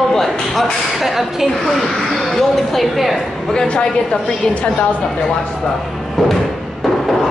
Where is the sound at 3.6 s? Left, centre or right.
Left.